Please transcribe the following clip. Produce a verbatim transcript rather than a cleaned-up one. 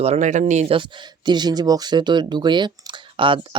পারে না। এটা নিয়ে জাস্ট তিরিশ ইঞ্চি বক্সে তো ঢুকাইয়ে আর।